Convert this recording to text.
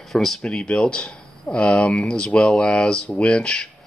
from Smittybilt, as well as winch.